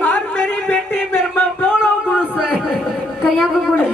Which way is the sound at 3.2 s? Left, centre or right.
Centre.